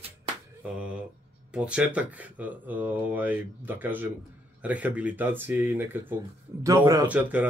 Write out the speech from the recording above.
Početak, da kažem, rehabilitacije i nekakvog novog početka.